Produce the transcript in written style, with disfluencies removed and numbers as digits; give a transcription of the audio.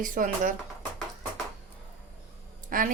અંદર. આની.